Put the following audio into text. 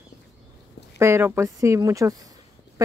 Pero pues sí, muchos.